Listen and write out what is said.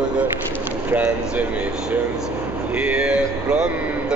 The transmissions here from the.